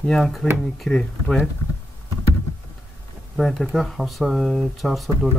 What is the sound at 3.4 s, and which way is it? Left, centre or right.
Speech, centre.